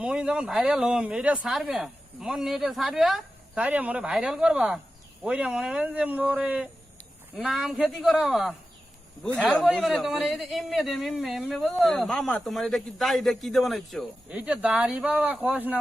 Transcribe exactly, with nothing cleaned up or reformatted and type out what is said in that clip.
মুই যখন ভাইরাল হম, এটা সারবে মন নেটে সারবে, সারিয়ে মোরে ভাইরাল করবা, ওইটা মনে করেন যে মোরে নাম খেতি করাবা। এরপরই মানে বুঝলাম, বুঝলাম, তোমার এই যে এমএ দেম, এমএ এমএ বুঝলো। মামা, তোমার এটা কি দাড়িটা কি দিয়ে বানাইছো? এইটা দাড়ি বাবা খস না।